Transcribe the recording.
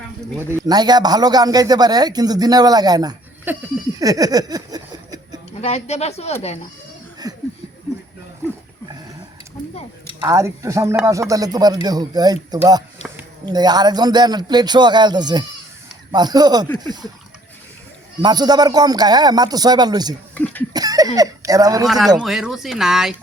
নায়িকা ভালো গান গাইতে পারে, কিন্তু দিনের বেলা গায় না। রাইতে বাসুও দেয় না। আর একটু সামনে পাশো তাহলে তোমার দেহ। এই তো বা, আরেকজন দেন প্লেট শো খাইতেছে। মাসুদ, মাসুদ আবার কম খায়, হ্যাঁ, মাত্র 6 বার লইছে। এরা আবার রুচি কম। মুহে রুচি নাই।